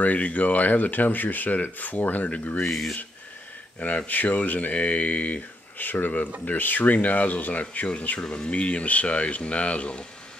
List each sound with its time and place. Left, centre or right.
0.0 s speech: left
2.6 s speech: centre
3.8 s speech: left